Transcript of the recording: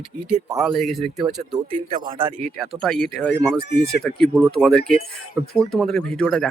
ইটের পাড়া লেগে গেছে, দেখতে পাচ্ছ দু তিনটা ভাটার ইট, এতটা ইট মানুষ দিয়েছে, তা কি বলবো তোমাদেরকে। ফুল তোমাদেরকে ভিডিওটা।